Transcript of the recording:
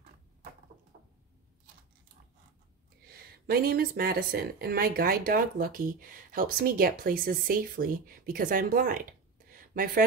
My name is Madison, and my guide dog Lucky helps me get places safely because I'm blind. My friend